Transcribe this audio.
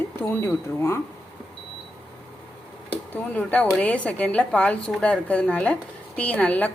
தூண்டி விட்டுருவோம். தூண்டி விட்டால் ஒரே செகண்டில் பால் சூடாக இருக்கிறதுனால டீ நல்லா.